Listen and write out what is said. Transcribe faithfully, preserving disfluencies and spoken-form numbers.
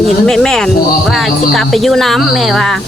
เห็นแม่แม่นว่าสิกลับไปอยู่น้ำแม่ว่า